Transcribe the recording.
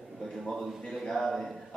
In qualche modo di delegare.